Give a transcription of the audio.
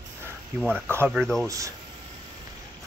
You want to cover those.